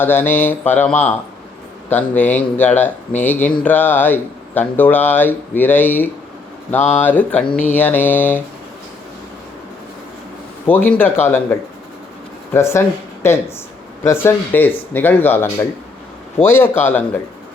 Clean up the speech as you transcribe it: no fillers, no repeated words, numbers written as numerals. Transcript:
அதனே பரமா தன்வேங்கட மேகின்றாய் தண்டுழாய் விரை நாறு கண்ணியனே. போகின்ற காலங்கள், present tense, present days நிகழ்காலங்கள், போய காலங்கள்.